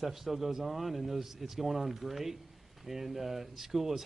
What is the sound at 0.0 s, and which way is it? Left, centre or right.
Speech, centre.